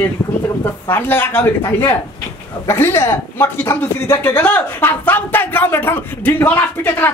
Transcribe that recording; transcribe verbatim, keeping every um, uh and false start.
कम से कम तो साड़ी लगा के आवे के चाही ने। देखली ने मटकी हम दूसरी देख के गेलो आ सब गांव में ढिंढोरा पीटैत।